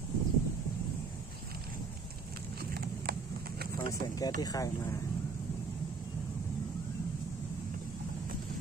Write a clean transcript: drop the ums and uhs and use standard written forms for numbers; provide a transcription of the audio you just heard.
ฟังเสียงแก๊สที่คายมา